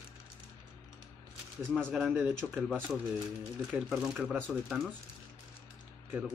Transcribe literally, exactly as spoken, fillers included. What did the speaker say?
Es más grande de hecho que el vaso de, de que el perdón, que el brazo de Thanos. Que el